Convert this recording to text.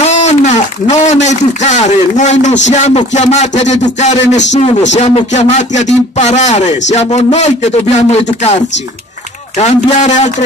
Non educare, noi non siamo chiamati ad educare nessuno, siamo chiamati ad imparare, siamo noi che dobbiamo educarci. Cambiare altro.